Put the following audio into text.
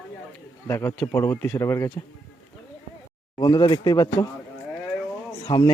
দেখা হচ্ছে পরবর্তী সেটআপের কাছে। বন্ধুরা দেখতেই পাচ্ছ সামনে।